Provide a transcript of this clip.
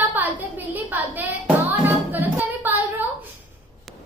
पालते हैं, बिल्ली पालते हैं और आप गलतफहमी पाल रहे हो।